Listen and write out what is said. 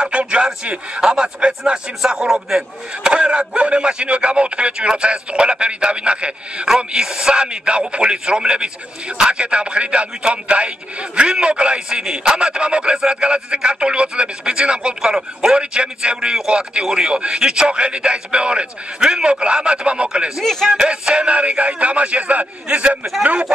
ქართულ ჯარში ამათ სპეცნაზში მსახურობდნენ. თქვენ რა გონე მაშინვე გამოვთქვი ეჭვი, როცა ეს ყველაფერი დავინახე, რომ ის სამი დაღუპულიც, რომლებიც აქეთა მხრიდან ვითომ ვინ მოკლა ისინი? ამათმა მოკლეს, რადგანაც ისე ქართული ოცნების ბიძინამ ხო თქვა, რომ ორი ჩემი წევრი იყო აქტიურიო, ის ჩოხელი და ის მეორეც. ვინ მოკლა? ამათმა მოკლეს. ეს სცენარი გაითამაშეს და ისე.